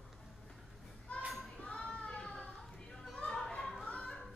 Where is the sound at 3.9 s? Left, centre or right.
Left.